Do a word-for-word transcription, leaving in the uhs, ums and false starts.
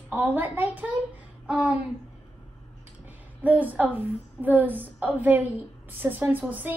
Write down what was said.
All at nighttime. Um, those of those are very suspenseful scenes.